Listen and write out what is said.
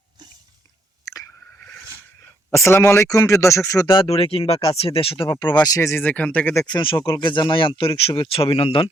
আসসালামু আলাইকুম প্রিয় দর্শক শ্রোতা, দূরে কিংবা কাছে, দেশ অথবা প্রবাসে যে যেখান থেকে দেখছেন সকলকে জানাই আন্তরিক শুভেচ্ছা অভিনন্দন।